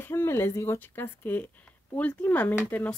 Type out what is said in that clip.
Déjenme les digo, chicas, que últimamente, no